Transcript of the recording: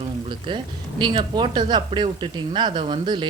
உங்களுக்கு. நீங்கள் போட்டது அப்படியே விட்டுட்டிங்கன்னா அதை வந்து.